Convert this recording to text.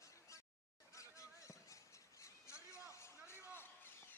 Arriba, arriba.